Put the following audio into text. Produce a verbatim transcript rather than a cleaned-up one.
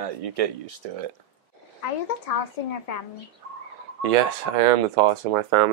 You get used to it. Are you the tallest in your family? Yes, I am the tallest in my family.